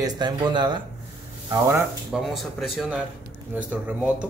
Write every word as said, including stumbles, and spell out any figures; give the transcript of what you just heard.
Está embonada. Ahora vamos a presionar nuestro remoto.